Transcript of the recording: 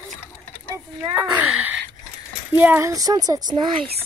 It's nice. Yeah, the sunset's nice.